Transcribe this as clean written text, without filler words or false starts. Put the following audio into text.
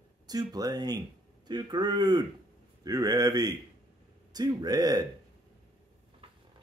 Too plain, too crude, too heavy, too red.